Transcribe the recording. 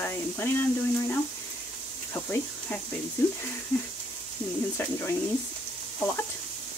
I am planning on doing right now. Hopefully, I have a baby soon. And we can start enjoying these a lot.